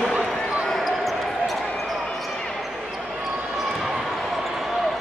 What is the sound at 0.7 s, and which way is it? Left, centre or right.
Basketball bounce, centre.